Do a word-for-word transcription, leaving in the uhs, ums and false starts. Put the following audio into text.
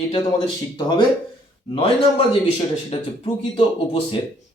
এটা তোমাদের শিখতে হবে। নয় নম্বর যে বিষয়টা সেটা হচ্ছে প্রকৃত উপসেট।